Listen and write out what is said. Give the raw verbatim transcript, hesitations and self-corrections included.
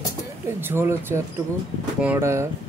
ঝোল হচ্ছে একটুকু পনেরো টাকা।